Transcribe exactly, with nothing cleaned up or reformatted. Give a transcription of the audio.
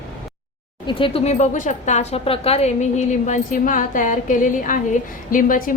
इथे तुम्ही बघू शकता, अशा प्रकारे मी ही लिंबांची माळ तयार केलेली आहे. लिंबाची.